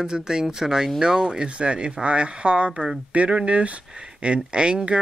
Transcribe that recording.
Of the things that I know is that if I harbor bitterness and anger,